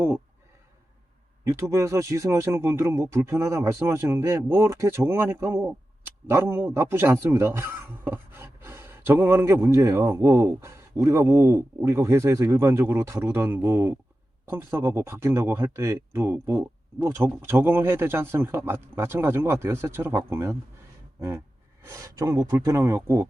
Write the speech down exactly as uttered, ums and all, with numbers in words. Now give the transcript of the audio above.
유튜브에서 시승하시는 분들은 뭐 불편하다 말씀하시는데 뭐 이렇게 적응하니까 뭐 나름 뭐 나쁘지 않습니다. 적응하는 게 문제예요. 뭐 우리가 뭐 우리가 회사에서 일반적으로 다루던 뭐 컴퓨터가 뭐 바뀐다고 할 때도 뭐, 뭐 적, 적응을 해야 되지 않습니까? 마, 마찬가지인 것 같아요. 새 차로 바꾸면. 예. 좀 뭐 불편함이 없고.